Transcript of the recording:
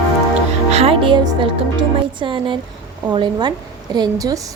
Hi dears, welcome to my channel all in one Ranju's.